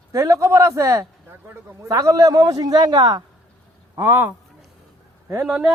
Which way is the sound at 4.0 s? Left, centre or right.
Right.